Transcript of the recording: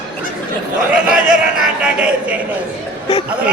Corona கிரோனா. அதெல்லாம்.